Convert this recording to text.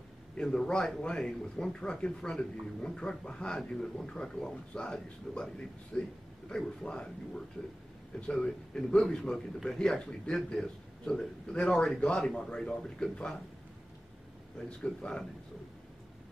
In the right lane with one truck in front of you, one truck behind you, and one truck alongside you, so nobody could even see. But they were flying, you were too. And so in the movie Smokey and the Bandit, he actually did this so that they'd already got him on radar, but he couldn't find him. They just couldn't find him. So.